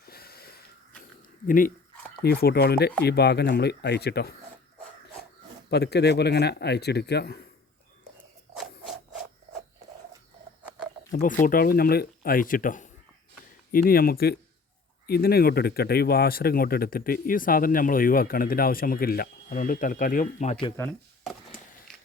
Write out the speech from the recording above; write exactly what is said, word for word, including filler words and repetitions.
ഇനി ഈ ഫുട്ട് വാൾവിന്റെ ഈ ഭാഗം നമ്മൾ അയച്ചിട്ടോ, പതുക്കെ ഇതേപോലെ ഇങ്ങനെ അയച്ചെടുക്കുക. അപ്പോൾ ഫുട്ട് വാൾവ് നമ്മൾ അയച്ചിട്ടോ. ഇനി നമുക്ക് ഇതിനെ ഇങ്ങോട്ട് എടുക്കട്ടെ. ഈ വാഷർ ഇങ്ങോട്ട് എടുത്തിട്ട് ഈ സാധനം നമ്മൾ ഒഴിവാക്കുകയാണ്. ഇതിന്റെ ആവശ്യം നമുക്കില്ല, അതുകൊണ്ട് താൽക്കാലികം മാറ്റി വെക്കുകയാണ്.